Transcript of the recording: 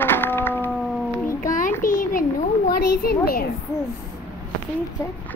We can't even know what is in there. What is this? See, check.